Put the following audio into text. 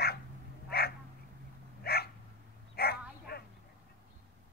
Lie down. Lie down.